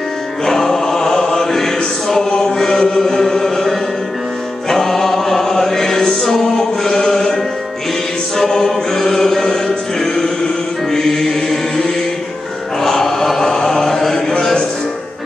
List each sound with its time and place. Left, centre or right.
0.5 s chant: centre
4.6 s music: centre
8.4 s music: centre
12.8 s chant: centre
14.4 s music: centre